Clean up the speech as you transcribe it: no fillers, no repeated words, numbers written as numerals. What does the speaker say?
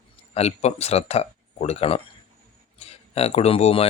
അല്പം ശ്രദ്ധ കൊടുക്കണം. കുടുംബവുമായി.